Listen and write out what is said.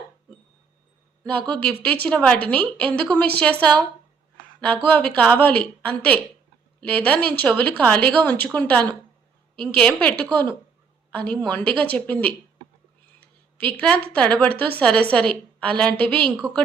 నాకు గిఫ్ట్ ఇచ్చిన వాటిని ఎందుకు మిస్ చేశావు? నాకు అవి కావాలి అంతే. లేదా నేను చెవులు ఖాళీగా ఉంచుకుంటాను, ఇంకేం పెట్టుకోను అని మొండిగా చెప్పింది. విక్రాంత్ తడబడుతూ సరే సరే, అలాంటివి ఇంకొక.